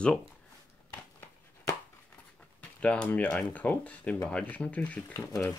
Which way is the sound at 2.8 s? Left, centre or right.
Centre.